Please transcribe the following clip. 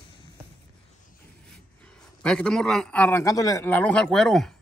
Es que estamos arrancándole la lonja al cuero.